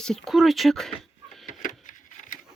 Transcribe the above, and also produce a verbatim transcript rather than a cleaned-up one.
Курочок.